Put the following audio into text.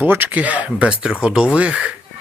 Бочки, без триходових.